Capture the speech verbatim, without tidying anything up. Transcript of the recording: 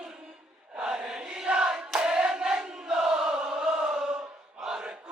കരളിലായി ചേർന്നെന്നോ.